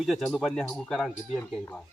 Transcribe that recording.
બીજો જલુબાને હગું કરાવ કીધું એમ કે.